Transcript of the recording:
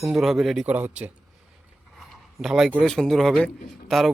সুন্দরভাবে রেডি করা হচ্ছে, ঢালাই করে সুন্দরভাবে তার।